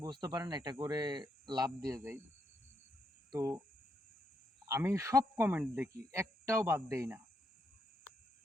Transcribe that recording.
বুঝতে পারেন একটা করে লাভ দিয়ে যাই। তো আমি সব কমেন্ট দেখি, একটাও বাদ দেই না।